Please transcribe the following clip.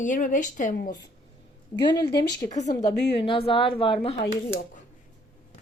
25 Temmuz. Gönül demiş ki kızımda büyü nazar var mı? Hayır, yok.